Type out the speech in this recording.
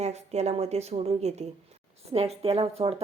Snacks तेलामध्ये सोडून घेते. स्नॅक्स तेलात सोडता.